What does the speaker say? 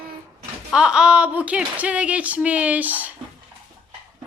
Aa, bu kepçe de geçmiş.